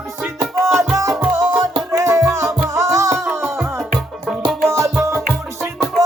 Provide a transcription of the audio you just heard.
মুর্শিদ বলো মন রে আমার, গুরু বলো মুর্শিদ।